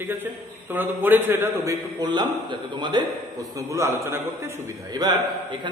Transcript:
ঠিক আছে, তোমরা তো পড়েছো এটা, তবে একটু পড়লাম যাতে তোমাদের প্রশ্নগুলো আলোচনা করতে সুবিধা হয়। এবার এখান।